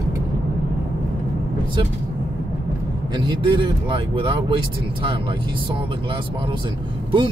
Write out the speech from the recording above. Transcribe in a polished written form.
Simple. And he did it like without wasting time. Like he saw the glass bottles and boom,